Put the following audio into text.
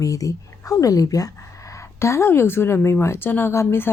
မေးသည်။ဟုတ်တယ်လေဗျ။ဒါတော့ရုပ်ဆိုးတဲ့မိန်းမကျွန်တော်ကမစ္စ